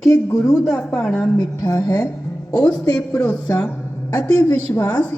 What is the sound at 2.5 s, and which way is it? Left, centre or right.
Speech, left.